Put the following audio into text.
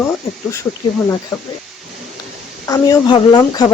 একটু শুটকি ভুনা খাবে। আমিও ভাবলাম খাবার।